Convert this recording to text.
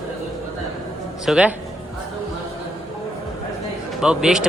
શું કે? બહુ બેસ્ટ.